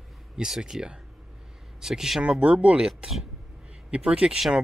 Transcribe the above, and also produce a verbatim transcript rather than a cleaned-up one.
Isso aqui, ó. Isso aqui chama borboleta. E por que que chama